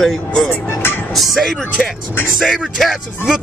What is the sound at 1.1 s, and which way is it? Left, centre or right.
Speech, centre.